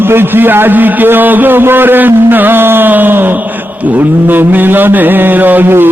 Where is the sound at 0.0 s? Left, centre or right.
Right.